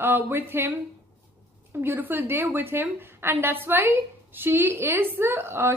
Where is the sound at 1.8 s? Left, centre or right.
Right.